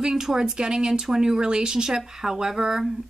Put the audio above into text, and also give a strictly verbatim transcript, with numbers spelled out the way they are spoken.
Moving towards getting into a new relationship, however